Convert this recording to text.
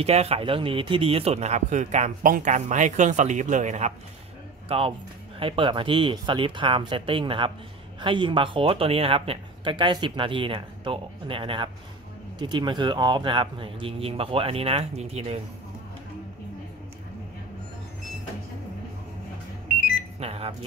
แก้ไขเรื่องนี้ที่ดีที่สุดนะครับ คือการป้องกันมาให้เครื่อง sleep เลยนะครับ ก็ให้เปิดมาที่ sleep time setting นะครับ ให้ยิงบาร์โค้ดตัวนี้นะครับเนี่ยใกล้ๆ10 นาทีเนี่ยตัวเนี่ยนะครับ จริงๆมันคือ off นะครับ ยิงบาร์โค้ดอันนี้นะ ยิงทีนึง นะครับ